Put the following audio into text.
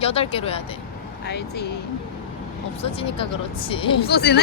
8개로 해야 돼. 알지. 없어지니까 그렇지. 없어지네?